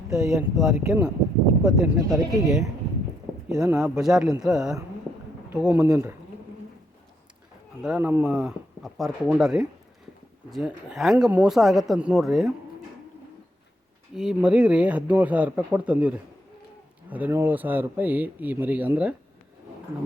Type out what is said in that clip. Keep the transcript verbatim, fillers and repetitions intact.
ಎಂಟು ತಾರೀಕೇನು ಇಪ್ಪತ್ತೆಂಟನೇ ತಾರೀಕಿಗೆ ಇದನ್ನು ಬಜಾರ್ಲಿಂತ ತೊಗೊಂಬಂದೀನಿ ರೀ. ಅಂದ್ರೆ ನಮ್ಮ ಅಪ್ಪಾರು ತೊಗೊಂಡಾರ ರೀ. ಜ ಹ್ಯಾಂಗೆ ಮೋಸ ಆಗತ್ತಂತ ನೋಡಿರಿ. ಈ ಮರಿಗೆ ರೀ ಹದಿನೇಳು ಸಾವಿರ ರೂಪಾಯಿ ಕೊಟ್ಟು ತಂದೀವಿ ರೀ. ಹದಿನೇಳು ಸಾವಿರ ರೂಪಾಯಿ ಈ ಮರಿಗೆ ಅಂದ್ರೆ. ನಮ್ಮ.